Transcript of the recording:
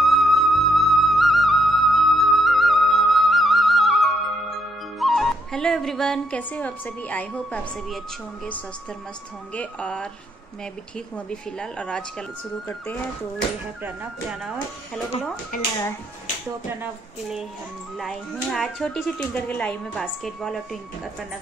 Hello everyone, कैसे हो आप सभी? I hope आप सभी अच्छे होंगे, स्वस्थ और मस्त होंगे। और मैं भी ठीक हूँ अभी फ़िलहाल। और आजकल शुरू करते हैं। तो ये है प्रणव। प्रणव हेलो बोलो। हेलो। तो प्रणव के लिए हम लाए हैं आज छोटी सी ट्विंकल के लाई में बास्केटबॉल और ट्विंकल प्रणव।